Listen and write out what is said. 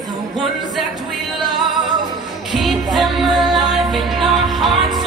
The ones that we love, keep them alive in our hearts.